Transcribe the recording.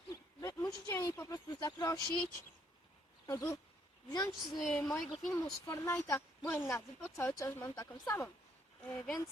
Musicie jej po prostu zaprosić albo wziąć z mojego filmu z Fortnite'a moją nazwę, bo cały czas mam taką samą. Więc.